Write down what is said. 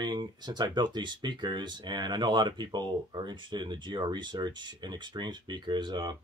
Since I built these speakers, and I know a lot of people are interested in the GR Research and Xtreme speakers.